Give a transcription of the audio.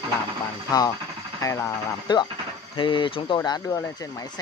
Làm bàn thờ hay là làm tượng thì chúng tôi đã đưa lên trên máy xe.